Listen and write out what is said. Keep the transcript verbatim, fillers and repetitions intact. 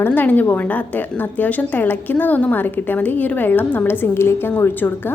നനഞ്ഞു പോകണ്ട, അത്യാവശ്യം തിളയ്ക്കുന്നതൊന്ന് മാറിക്കിട്ടിയാൽ മതി. ഈ ഒരു വെള്ളം നമ്മൾ സിങ്കിലേക്ക് അങ്ങ് ഒഴിച്ചു കൊടുക്കുക.